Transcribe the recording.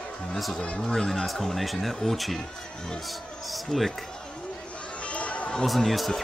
I mean, this was a really nice combination. That Ouchi was slick. Wasn't used to